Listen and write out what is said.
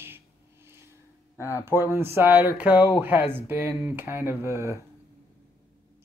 Portland Cider Co. has been kind of a